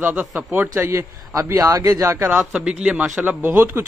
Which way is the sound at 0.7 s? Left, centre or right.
Right.